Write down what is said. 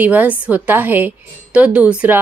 दिवस होता है तो दूसरा।